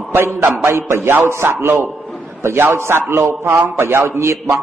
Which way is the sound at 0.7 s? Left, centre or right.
Right.